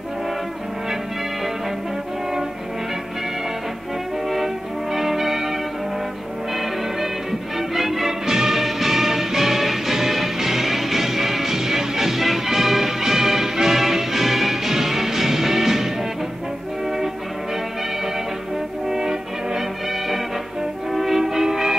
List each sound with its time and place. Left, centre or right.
4.9 s church bell: centre
6.5 s music: centre
18.9 s music: centre
20.9 s music: centre